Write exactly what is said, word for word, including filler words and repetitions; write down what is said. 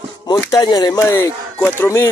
Montañas de más de cuatro mil.